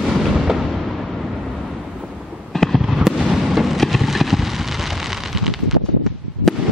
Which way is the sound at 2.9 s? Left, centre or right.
Centre.